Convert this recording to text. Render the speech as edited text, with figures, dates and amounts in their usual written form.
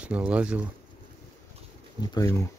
Налазила. Не пойму.